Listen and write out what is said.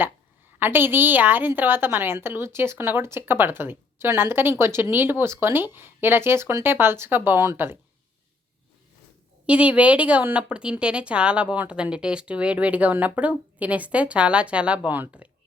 అంటే ఇది ఆరిన తర్వాత మనం ఎంత లూజ్ చేసుకున్నా కూడా చిక్కపడుతుంది చూడండి. అందుకని ఇంకొంచెం నీళ్లు పోసుకొని ఇలా చేసుకుంటే పలచగా బాగుంటుంది. ఇది వేడిగా ఉన్నప్పుడు తింటేనే చాలా బాగుంటుందండి టేస్ట్. వేడివేడిగా ఉన్నప్పుడు తినేస్తే చాలా చాలా బాగుంటుంది.